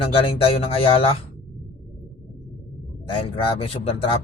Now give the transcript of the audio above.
Nanggaling tayo ng Ayala. Dahil grabe sobrang traffic.